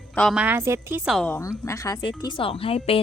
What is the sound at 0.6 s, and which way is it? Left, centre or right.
Speech, right.